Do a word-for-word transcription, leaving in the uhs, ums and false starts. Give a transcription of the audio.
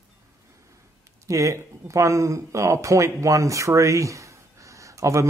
Yeah, one, oh, point one three of a